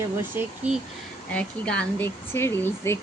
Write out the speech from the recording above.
বসে কি কি গান দেখছে, রিলস।